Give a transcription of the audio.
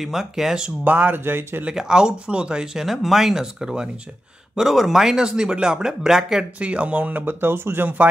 Cache બહાર જાય છે, એટલે કે આઉટફ્લો થાય છે, એને માઇનસ કરવાની છે, બરોબર? માઇનસની બદલે આપણે બ્રેકેટથી અમાઉન્ટને બતાવશું, જેમ.